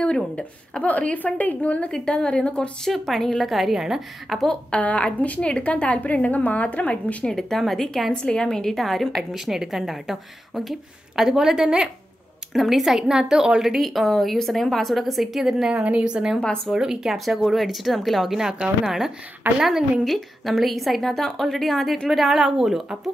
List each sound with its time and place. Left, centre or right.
0.0 s speech: left
0.8 s a woman's voice: left
1.9 s speech: centre
2.9 s a woman's voice: centre
4.6 s speech: left
7.2 s a woman's voice: centre
12.5 s a woman's voice: centre
13.7 s a woman's voice: centre
15.7 s a woman's voice: right; by 22.8 s centre